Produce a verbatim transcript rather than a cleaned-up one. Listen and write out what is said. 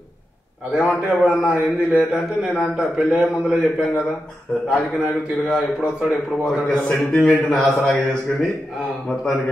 అదేమంటే ఎవరన్నా ఏంది లేట్ అంటే నేను అంట పెళ్ళి అయ్యే ముందులే చెప్పాను కదా, రాజకీయ నాయకులు తిరిగా ఎప్పుడు వస్తాడు ఎప్పుడు పోతాడు సెంటిమెంట్ ని ఆసరాగా చేసుకుని మొత్తానికి.